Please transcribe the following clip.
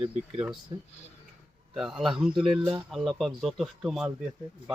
বিক্রি হচ্ছে। তা আলহামদুলিল্লাহ আল্লাহ পাক যথেষ্ট মাল দিয়েছে।